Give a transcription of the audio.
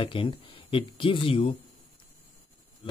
Second, it gives you.